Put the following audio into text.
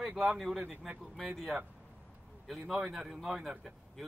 Je glavni urednik nekog medija ili novinar ili novinarka ili